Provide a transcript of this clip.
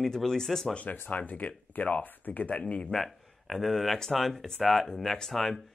Need to release this much next time to get off, to get that need met. And then the next time it's that, and the next time.